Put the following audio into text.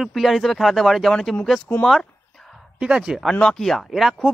Player হিসেবে খেলাতে পারে, যেমন হচ্ছে মুকেশ কুমার, ঠিক আছে, আর নকিয়া, এরা খুব।